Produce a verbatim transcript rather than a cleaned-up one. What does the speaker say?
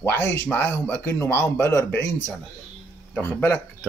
وعايش معاهم اكنه معاهم بقاله أربعين سنة. انت واخد بالك؟